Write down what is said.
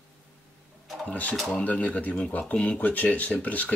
La seconda il negativo in qua. Comunque c'è sempre scritto.